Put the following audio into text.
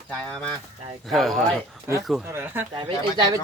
จ่ายอามา จ่าย900 มีคู่ จ่ายไป